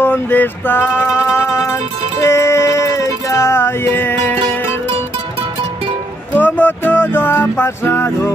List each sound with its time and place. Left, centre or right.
0.0 s music: left
6.3 s music: left